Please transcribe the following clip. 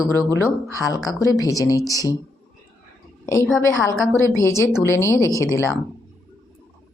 টুকরোগুলো হালকা করে ভেজে নিচ্ছি। এইভাবে হালকা করে ভেজে তুলে নিয়ে রেখে দিলাম।